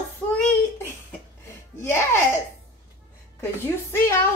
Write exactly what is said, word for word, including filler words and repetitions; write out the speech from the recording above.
Sweet. Yes. 'Cause you see I